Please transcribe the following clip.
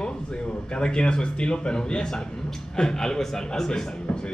Digo, cada quien a su estilo, pero ya es algo, ¿no? Algo es algo. Algo es algo, sí.